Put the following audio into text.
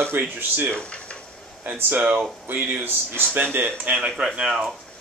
Upgrade your suit. And so what you do is you spend it, and like right now,